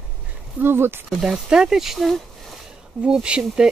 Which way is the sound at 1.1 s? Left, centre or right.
Centre.